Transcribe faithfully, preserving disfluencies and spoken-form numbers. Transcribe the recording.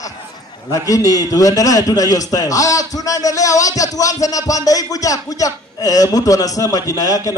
Lakini tuendelee tu na hiyo style. Haya, tunaendelea, wacha tuanze na pande hii, kuja kuja. E, mtu anasema jina yake.